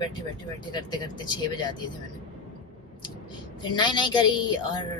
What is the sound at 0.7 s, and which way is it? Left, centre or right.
Speech, centre.